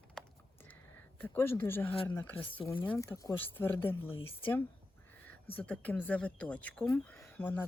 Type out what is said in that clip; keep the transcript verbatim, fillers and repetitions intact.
Також дуже гарна красуня, також з твердим листям, з таким завиточком. Вона